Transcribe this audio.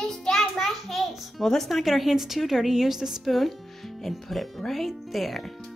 My hands. Well, let's not get our hands too dirty. Use the spoon and put it right there.